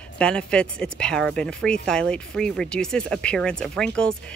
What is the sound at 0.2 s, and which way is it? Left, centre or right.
A woman's voice, centre.